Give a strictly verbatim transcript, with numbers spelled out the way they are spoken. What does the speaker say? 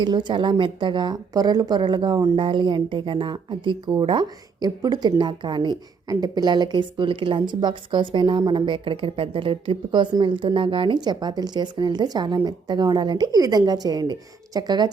చాలా మెత్తగా పొరలు పొరలుగా ఉండాలి అంటే కన్నా అది కూడా ఎప్పుడు తిన్నా కానీ, అంటే పిల్లలకి స్కూల్కి లంచ్ బాక్స్ కోసమైనా, మనం ఎక్కడికైనా పెద్దలు ట్రిప్ కోసం వెళ్తున్నా కానీ చపాతీలు చేసుకుని వెళ్తే చాలా మెత్తగా ఉండాలంటే ఈ విధంగా చేయండి చక్కగా.